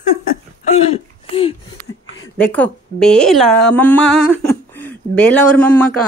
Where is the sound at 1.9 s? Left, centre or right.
Left.